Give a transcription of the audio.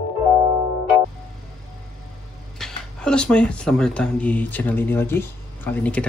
Halo semuanya, selamat datang di channel ini lagi. Kali ini kita